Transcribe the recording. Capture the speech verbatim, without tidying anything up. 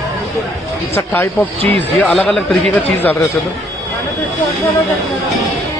It's a type of cheese. ये अलग अलग तरीके का चीज डाल रहे हैं इसके अंदर।